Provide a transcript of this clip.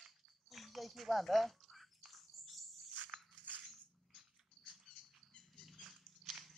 និយាយគ្នាបានតើ។